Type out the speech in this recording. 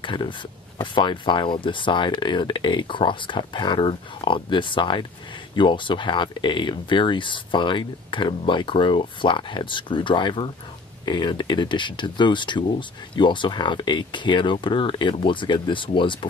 Kind of a fine file on this side and a cross-cut pattern on this side. You also have a very fine kind of micro flathead screwdriver. And in addition to those tools, you also have a can opener, and once again, this was